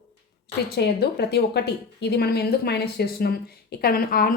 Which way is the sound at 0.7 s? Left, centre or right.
Left.